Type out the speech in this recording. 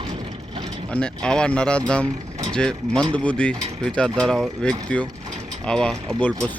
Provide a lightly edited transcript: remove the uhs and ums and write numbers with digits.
અને આવા નરાધમ જે મંદબુદ્ધિ વિચારધારા વ્યક્તિઓ આવા અબોલ પશુ.